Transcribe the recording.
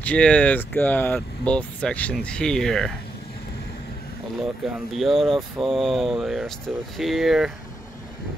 Just got both sections here. Looking beautiful. They are still here.